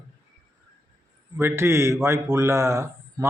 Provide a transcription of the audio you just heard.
வெற்றி வாய்ப்பு உள்ள.